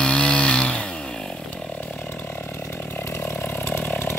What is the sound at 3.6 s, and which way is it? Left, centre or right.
Chainsaw, left.